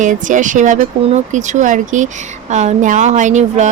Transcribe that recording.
আর সেভাবে কোনো কিছু আর কি নেওয়া হয়নি।